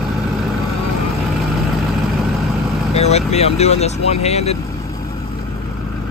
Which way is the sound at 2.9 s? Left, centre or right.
Left.